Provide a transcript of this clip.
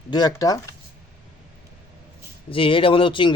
দু একটা। জি, এটার মধ্যে চিংড়ি।